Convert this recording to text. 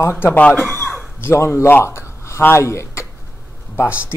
Talked about John Locke, Hayek, Bastien.